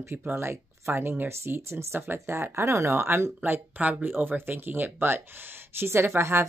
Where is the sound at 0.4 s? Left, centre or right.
Right.